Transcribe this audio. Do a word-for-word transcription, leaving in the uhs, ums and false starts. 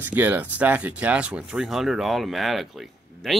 Get a stack of cash, went three hundred automatically. Damn.